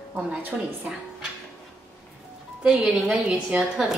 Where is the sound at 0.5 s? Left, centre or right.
Centre.